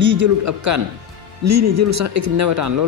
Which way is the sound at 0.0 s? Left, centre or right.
Right.